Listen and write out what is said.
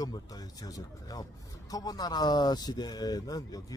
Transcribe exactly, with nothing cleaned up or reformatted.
건물도 지어졌고요. 토번나라 시대에는 여기.